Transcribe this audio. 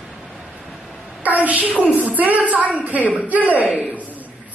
该歇功夫再张开嘛，一览无余，